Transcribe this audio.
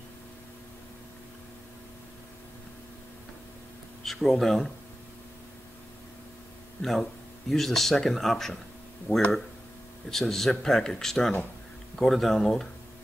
Scroll down. Now use the second option where it says ZipPak External. Go to download.